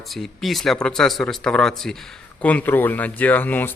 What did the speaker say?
Після процесу реставрації контрольна діагностика.